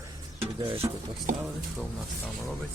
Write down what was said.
Відеречко поставили, що у нас там робиться?